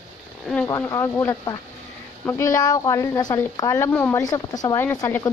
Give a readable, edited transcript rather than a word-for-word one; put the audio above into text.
Ano ko, nakakagulat pa. Maglalako ka, kala mo, umalis na punta sa bahay, nasa likod.